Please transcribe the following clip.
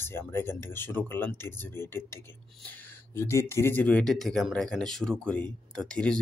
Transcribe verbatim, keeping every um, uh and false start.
আমরা এখান থেকে শুরু করলাম থ্রি জিরো এইটের থেকে। যদি থ্রি জিরো এইটের থেকে আমরা এখানে শুরু করি, তো থ্রি।